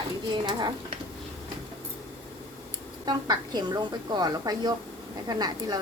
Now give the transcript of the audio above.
ดีๆนะคะ ต้องปักเข็มลงไปก่อนแล้วค่อยยกในขณะที่เรา